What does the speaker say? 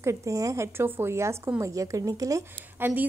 करते हैं हेट्रोफोरियाज को मुहैया करने के लिए। एंड।